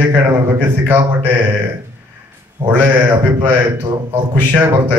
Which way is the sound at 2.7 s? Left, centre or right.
Right.